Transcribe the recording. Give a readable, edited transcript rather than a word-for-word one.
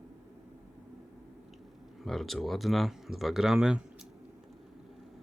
Bardzo ładna, 2 gramy.